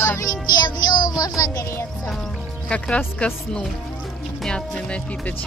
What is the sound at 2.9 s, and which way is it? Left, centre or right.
Speech, left.